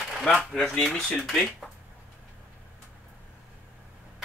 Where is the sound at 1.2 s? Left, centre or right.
Centre.